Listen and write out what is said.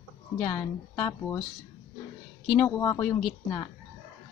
Diyan. Tapos, kinukuha ko yung gitna.